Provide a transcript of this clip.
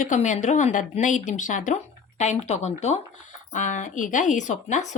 ಕಮ್ಮಿ ಅಂದರೂ ಒಂದು 15 ನಿಮಿಷ ಆದರೂ ಟೈಮ್ ತೊಗೊಂತು. ಈಗ ಈ ಸೊಪ್ಪನ್ನ.